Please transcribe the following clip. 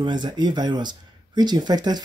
Influenza A virus, which infected.